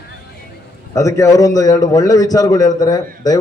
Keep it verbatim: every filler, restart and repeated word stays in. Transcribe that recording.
ಅದಕ್ಕೆ ಅವರೊಂದು ಎರಡು ಒಳ್ಳೆ ವಿಚಾರಗಳು ಹೇಳ್ತಾರೆ. ದಯವಿಟ್ಟು.